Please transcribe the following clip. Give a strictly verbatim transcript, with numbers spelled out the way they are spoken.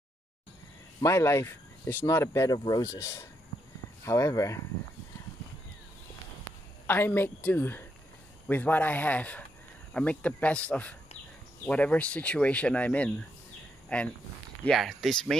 My life is not a bed of roses. However, I make do with what I have. I make the best of whatever situation I'm in. And yeah, this may